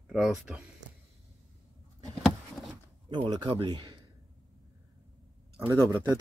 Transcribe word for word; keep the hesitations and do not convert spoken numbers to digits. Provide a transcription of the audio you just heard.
Prosto. No ale kabli. Ale dobra, te.